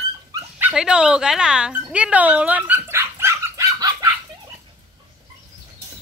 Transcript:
Thấy đồ cái là điên đồ luôn.